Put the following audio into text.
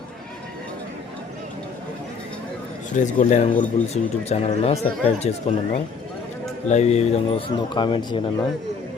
Suresh golden Ongole bulls YouTube channel అన్న, subscribe చేసుకోండి అన్న. లైవ్ ఏ విధంగా వస్తుందో కామెంట్ చేయండి అన్న.